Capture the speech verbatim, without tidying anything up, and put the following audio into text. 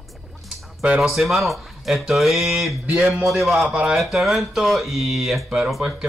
Pero sí, mano, estoy bien motivada para este evento y espero pues que